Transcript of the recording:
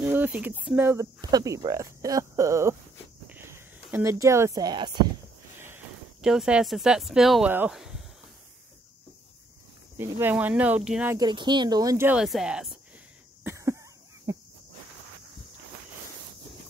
Oh, if you could smell the puppy breath. Oh. And the jealous ass. Jealous ass does not smell well. If anybody want to know, do not get a candle in jealous ass.